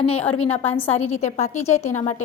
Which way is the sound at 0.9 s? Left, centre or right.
Left.